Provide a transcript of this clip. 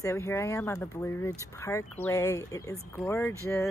So here I am on the Blue Ridge Parkway. It is gorgeous.